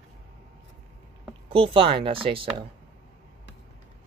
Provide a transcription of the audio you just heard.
Cool find, I say so.